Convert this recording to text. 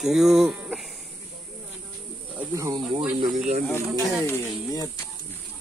Thank you. Okay, miet.